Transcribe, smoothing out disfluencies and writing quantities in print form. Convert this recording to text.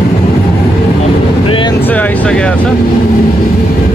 Train चाहिँ आइसकेको छ।